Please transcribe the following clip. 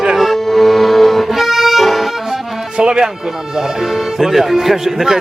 Солов'янку нам заграйте. Солов'янку. Каже, нехай.